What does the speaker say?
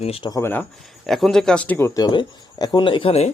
জিনিসটা হবে না। এখন যে কাজটি করতে হবে, এখন এখানে।